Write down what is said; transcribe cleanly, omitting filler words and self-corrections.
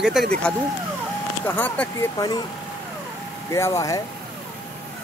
आगे तक दिखा दूं कहाँ तक ये पानी गया हुआ है।